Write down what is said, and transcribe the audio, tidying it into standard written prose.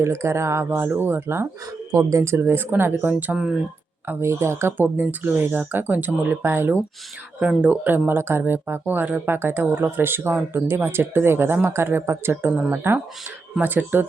జీలకర్ర, ఆవాలు అట్లా పోపు దినుసులు వేసుకొని అవి కొంచెం వేగాక, పోపు దినుసులు వేగాక కొంచెం ఉల్లిపాయలు, 2 రెమ్మల కరివేపాకు. కరివేపాకు అయితే ఊర్లో ఫ్రెష్గా ఉంటుంది, మా చెట్టుదే కదా, మా కరివేపాకు చెట్టు ఉందన్నమాట. మా చెట్టు.